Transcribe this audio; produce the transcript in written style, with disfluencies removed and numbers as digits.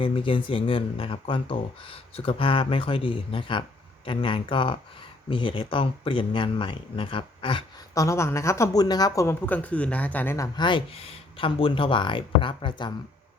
มีเกณฑ์เสียเงินนะครับ ก้อนโตสุขภาพไม่ค่อยดีนะครับ การงานก็มีเหตุให้ต้องเปลี่ยนงานใหม่นะครับอ่ะต้องระวังนะครับทำบุญนะครับ คนวันพุธกลางคืนนะอาจารย์แนะนำให้ทำบุญถวายพระประจำ